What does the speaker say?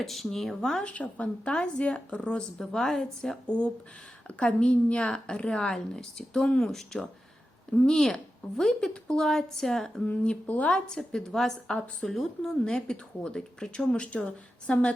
Точніше, ваша фантазія розбивається об каміння реальності, тому що ні ви під плаття, ні плаття під вас абсолютно не підходить. Причому, що саме